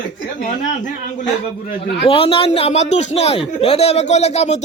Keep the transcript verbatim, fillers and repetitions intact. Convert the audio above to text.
ও না, আমার দোষ নাই, এটা এবার কইলে কাম হতো।